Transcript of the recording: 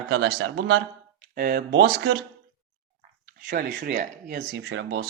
Arkadaşlar. Bunlar Bozkır. Şöyle şuraya yazayım şöyle Bozkır.